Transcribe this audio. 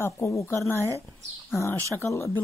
आपको वो करना है, शक्ल।